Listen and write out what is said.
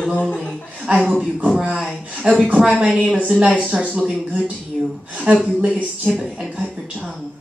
Lonely. I hope you cry. I hope you cry my name as the knife starts looking good to you. I hope you lick its tip and cut your tongue.